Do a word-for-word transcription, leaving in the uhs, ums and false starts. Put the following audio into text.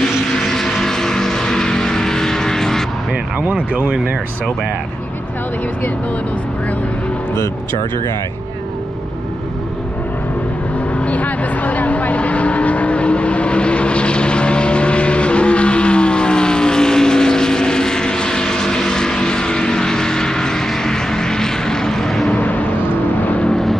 Man, I want to go in there so bad. You could tell that he was getting a little squirrely. The Charger guy. Yeah. He had to slow down quite a bit.